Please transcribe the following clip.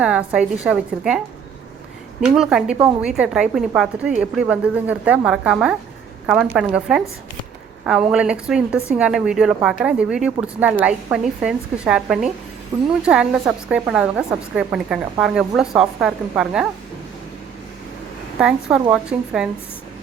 Side டிஷ்ஷாக வச்சுருக்கேன். நீங்களும் கண்டிப்பாக உங்கள் வீட்டில் ட்ரை பண்ணி பார்த்துட்டு எப்படி வந்ததுங்கிறத மறக்காமல் கமெண்ட் பண்ணுங்கள் ஃப்ரெண்ட்ஸ். உங்களை நெக்ஸ்ட் இன்ட்ரெஸ்டிங்கான வீடியோவில் பார்க்குறேன். இந்த வீடியோ பிடிச்சிருந்தா லைக் பண்ணி ஃப்ரெண்ட்ஸ்க்கு ஷேர் பண்ணி, இன்னும் சேனலை சப்ஸ்கிரைப் பண்ணாதவங்க சப்ஸ்கிரைப் பண்ணிக்கோங்க. பாருங்கள், எவ்வளோ சாஃப்டாக இருக்குன்னு பாருங்கள். Thanks for வாட்சிங் ஃப்ரெண்ட்ஸ்.